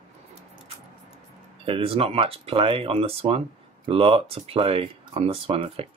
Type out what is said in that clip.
There's not much play on this one. Lots of play on this one. In fact,